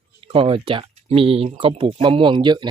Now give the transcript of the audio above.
ก็จะมีก็ปลูกมะม่วงเยอะนะ